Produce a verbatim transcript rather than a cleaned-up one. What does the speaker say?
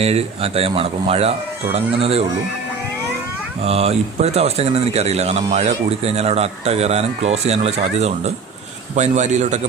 ഏഴ് ആ ടൈമാണ്. അപ്പോൾ മഴ തുടങ്ങുന്നതേ ഉള്ളൂ. ആ, ഇപ്പോഴത്തെ അവസ്ഥ എങ്ങനെയെന്ന് എനിക്കറിയില്ല. കാരണം മഴ കൂടിക്കഴിഞ്ഞാൽ അവിടെ അട്ട കയറാനും ക്ലോസ് ചെയ്യാനുള്ള സാധ്യതകളുണ്ട്. പൈൻ വാലിയിലോട്ടൊക്കെ.